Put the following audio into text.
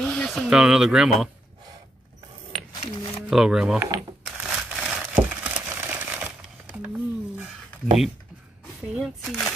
Found another grandma. Hello, Grandma. Ooh. Neat. Fancy.